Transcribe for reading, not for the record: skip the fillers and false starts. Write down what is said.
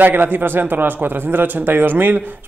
Que la cifra sea en torno a las 482.000.